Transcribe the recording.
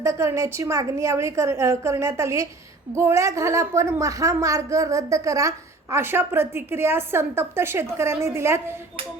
करण्याची मागणी यावेळी करण्यात आली. गोळ्या घाला पण महामार्ग रद्द करा, अशा प्रतिक्रिया संतप्त शेतकऱ्यांनी दिल्यात.